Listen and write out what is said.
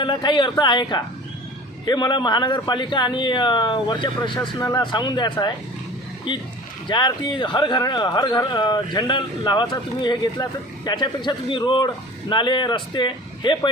काही अर्थ आहे का? हे मला महानगरपालिका आणि वरच्या प्रशासनाला सांगून द्यायचं आहे की ज्या अर्थी हर घर हर घर झेंडा लावायचा तुम्ही हे घेतला, तर त्याच्यापेक्षा तुम्ही रोड, नाले, रस्ते हे पहिले.